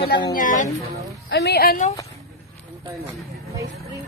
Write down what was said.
Lang yan. Ay, may ano? May string.